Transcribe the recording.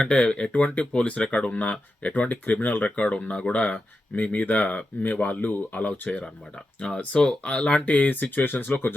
అంటే ఎటువంటి police record ఉన్నా, ఎటువంటి క్రిమినల్ రికార్డ్ ఉన్నా కూడా మీ మీద మీ వాళ్ళు అలౌ చేయరు అనమాట. సో అలాంటి సిచ్యువేషన్స్లో కొంచెం.